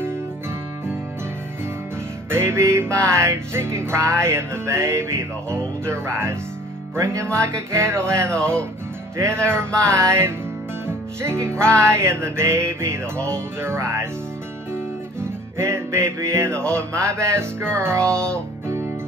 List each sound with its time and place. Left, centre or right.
2.3 s music: right
7.3 s music: right
15.1 s music: right